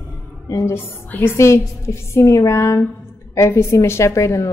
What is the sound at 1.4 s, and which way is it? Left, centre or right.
A woman's voice, left.